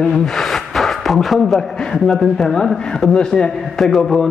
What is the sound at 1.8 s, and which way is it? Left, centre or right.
Speech, centre.